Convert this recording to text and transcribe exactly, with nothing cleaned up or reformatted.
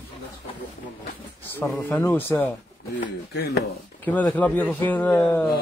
صفر فانوسه. إيه كاينه. كيما ذاك الأبيض وفيه.